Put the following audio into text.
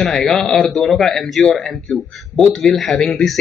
आएगा और दोनों का mg और mq both will having the